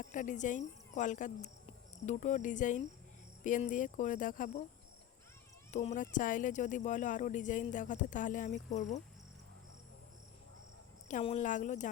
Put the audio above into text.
একটা ডিজাইন কলকা দুটো ডিজাইন পেন দিয়ে করে দেখাবো। তোমরা চাইলে যদি বলো আরও ডিজাইন দেখাতে, তাহলে আমি করব। কেমন লাগলো?